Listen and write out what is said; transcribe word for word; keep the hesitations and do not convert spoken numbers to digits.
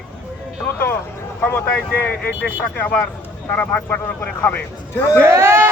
দ্রুত ক্ষমতায় যে এই দেশটাকে আবার তারা ভাগ বাটোয়ারা করে খাবে।